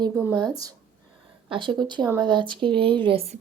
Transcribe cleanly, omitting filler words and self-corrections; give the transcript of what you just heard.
নিব মাছ। আশা করছি আমার আজকের এই রেসিপি।